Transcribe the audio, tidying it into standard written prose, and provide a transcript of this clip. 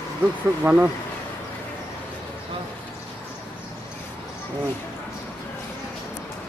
Dukh sukh manu.